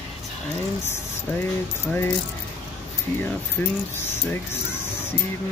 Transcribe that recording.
1, 2, 3, 4, 5, 6, 7.